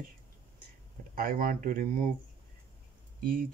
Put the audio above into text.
But I want to remove each.